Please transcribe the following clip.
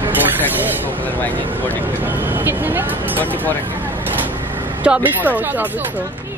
कितने में? 2400। 2400। 2400।